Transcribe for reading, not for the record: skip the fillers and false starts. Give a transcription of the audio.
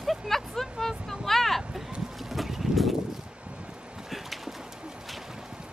I'm not supposed to laugh.